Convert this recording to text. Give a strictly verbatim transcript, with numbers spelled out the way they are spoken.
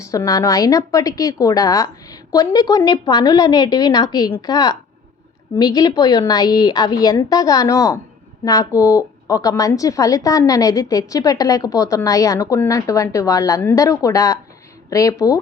చేస్తున్నాను. అయినప్పటికీ కూడా కొన్ని కొన్ని పనులు అనేటివి నాకు ఇంకా మిగిలిపోయి ఉన్నాయి. అవి ఎంతగానో నాకు ఒక మంచి ఫలితాన్ని అనేది తెచ్చిపెట్టలేకపోతున్నాయి అనుకున్నటువంటి వాళ్ళందరూ కూడా రేపు.